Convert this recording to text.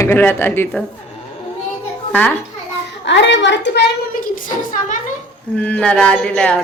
घरात आली तर. हा. अरे, वरती पाहिजे मम्मी, किती सारं सामान आहे. राधेला.